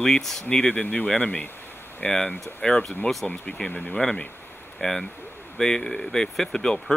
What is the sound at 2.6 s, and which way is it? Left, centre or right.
Speech, centre.